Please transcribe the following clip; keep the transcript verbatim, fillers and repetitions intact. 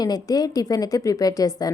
నేనైతే టిఫిన్ అయితే ప్రిపేర్ చేస్తాను.